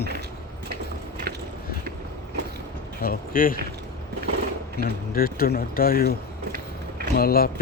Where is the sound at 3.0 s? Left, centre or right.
Left.